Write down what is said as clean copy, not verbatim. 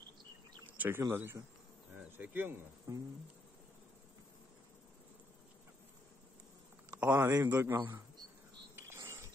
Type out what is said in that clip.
Çekiyorum zaten şu an. He, çekiyor musun? Kafana neyim dökme ama.